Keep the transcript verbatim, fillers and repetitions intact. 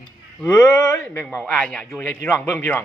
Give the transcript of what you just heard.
เฮ้ยแมงเมาอายเนี่ยอยู่ให้พี่น้องเบิ่งพี่น้อง